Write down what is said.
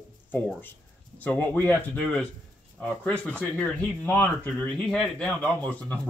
force. So what we have to do is, Chris would sit here and he monitored it. He had it down to almost the number.